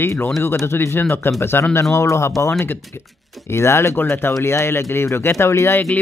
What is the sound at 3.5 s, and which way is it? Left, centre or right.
Speech, left.